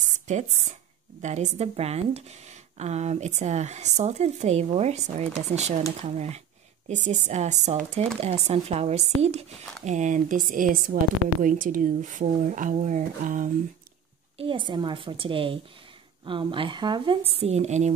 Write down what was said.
Spitz, that is the brand. It's a salted flavor. Sorry, it doesn't show on the camera. This is a salted sunflower seed, and this is what we're going to do for our ASMR for today. I haven't seen anyone.